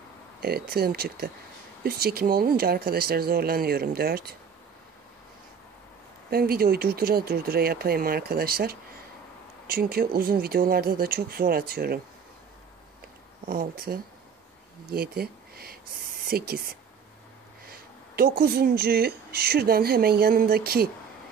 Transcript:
Evet, tığım çıktı. Üst çekim olunca arkadaşlar zorlanıyorum. 4. Ben videoyu durdura durdura yapayım arkadaşlar. Çünkü uzun videolarda da çok zor atıyorum. 6, 7, 8. Dokuzuncuyu şuradan hemen yanındaki.